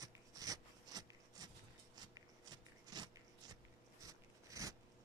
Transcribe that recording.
(no speech)